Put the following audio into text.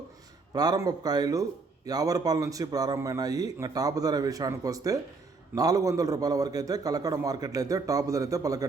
ప్రారంభ కాయలు 50 రూపాయల నుంచి ప్రారంభమైనాయి. ఇంకా టాప్ ధర విషయానికి వస్తే 400 రూపాయల వరకు అయితే కలకడ మార్కెట్లో అయితే టాప్ ధర అయితే పలక.